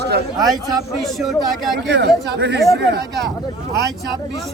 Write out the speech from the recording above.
I 2600 টাকা KG, 2600 টাকা, I 2600।